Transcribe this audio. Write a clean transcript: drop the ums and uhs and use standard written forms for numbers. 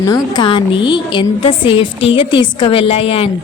కానీ ఎంత సేఫ్టీగా తీసుకువెళ్ళాయి.